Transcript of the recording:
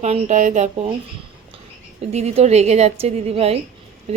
ওখানটায় দেখো দিদি তো রেগে যাচ্ছে, দিদি ভাই।